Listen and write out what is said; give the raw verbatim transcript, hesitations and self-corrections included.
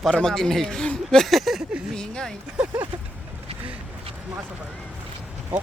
Para mag-inhale. Humihinga eh. Makasabay.